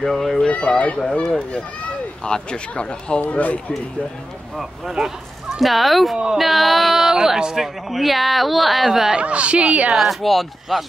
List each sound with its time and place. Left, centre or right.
0.0 s a woman's voice: centre
0.5 s speech: left
2.2 s speech: left
3.3 s speech: left
4.6 s a woman's voice: centre
9.1 s speech: right
9.9 s a woman's voice: centre